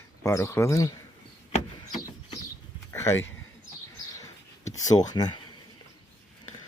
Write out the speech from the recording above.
Пару хвилин. Хай підсохне.